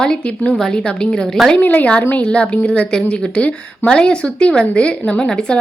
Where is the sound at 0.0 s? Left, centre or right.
Centre.